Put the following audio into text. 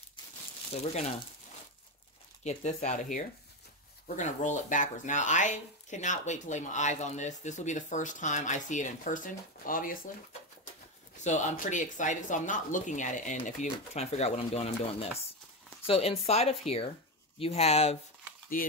So we're gonna get this out of here. We're gonna roll it backwards. Now, I cannot wait to lay my eyes on this. This will be the first time I see it in person, obviously. So I'm pretty excited. So I'm not looking at it, and if you're trying to figure out what I'm doing, I'm doing this. So inside of here, you have the